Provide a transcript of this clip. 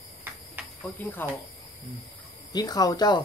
เขากินข้าว กินข้าวเจ้า